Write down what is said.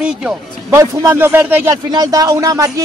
Voy fumando verde y al final da un amarillo.